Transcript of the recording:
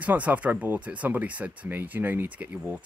6 months after I bought it, somebody said to me, do you know you need to get your water